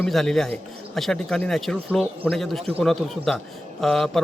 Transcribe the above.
कमी झालेली आहे. अशा ठिकाणी नॅचरल फ्लो होण्याच्या दृष्टिकोनातून सुद्धा.